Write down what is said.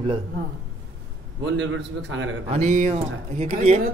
Bone लेवलची सांगायला लागत. आणि हे किती आहे?